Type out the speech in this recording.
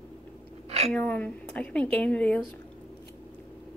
You know, I can make gaming videos.